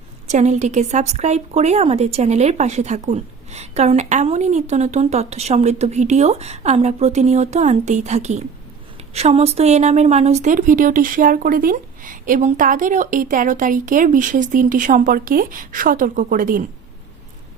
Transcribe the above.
চ্যানেলটিকে সাবস্ক্রাইব করে আমাদের চ্যানেলের পাশে থাকুন, কারণ এমনই নিত্য নতুন তথ্য সমৃদ্ধ ভিডিও আমরা প্রতিনিয়ত আনতেই থাকি। সমস্ত এ নামের মানুষদের ভিডিওটি শেয়ার করে দিন এবং তাদেরও এই 13 তারিখের বিশেষ দিনটি সম্পর্কে সতর্ক করে দিন।